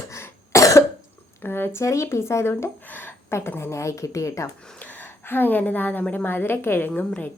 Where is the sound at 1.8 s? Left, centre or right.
Left.